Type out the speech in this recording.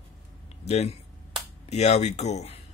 Then here we go.